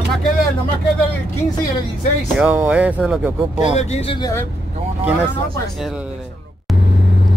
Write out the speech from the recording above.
Nomás queda el 15 y el 16. Yo, eso es lo que ocupo. Queda el 15 y el... ¿Quién es No, pues. El...